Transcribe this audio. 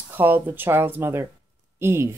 Called the child's mother Eve.